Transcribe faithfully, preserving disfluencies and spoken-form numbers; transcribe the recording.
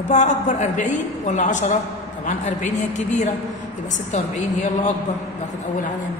أربعة أكبر أربعين ولا عشرة؟ طبعا أربعين هي الكبيرة، يبقى ستة وأربعين هي اللي أكبر، باخد أول علامة.